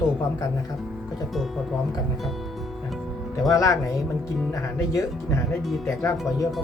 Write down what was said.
ตพร้อมกันนะครับ ก็จะโตพร้อมกันนะครับนะแต่ว่ารากไหนมันกินอาหารได้เยอะกินอาหารได้ดีแตกรากฝอยเยอะเขา